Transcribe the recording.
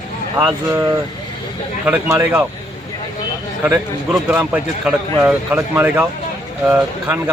आज खडकमाळेगाव ग्रुप ग्रामपंचायत खडकमाळेगाव खांडगाव.